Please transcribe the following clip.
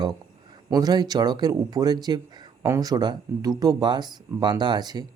বন্ধুরা, এই চড়কের উপরের যে অংশটা দুটো বাঁশ বাঁধা আছে।